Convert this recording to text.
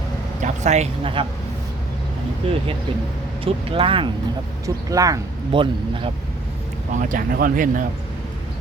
จับใส่นะครับ อันนี้คือเฮ็ดเป็นชุดล่างนะครับ ชุดล่างบนนะครับ ของอาจารย์นครเพ่นนะครับ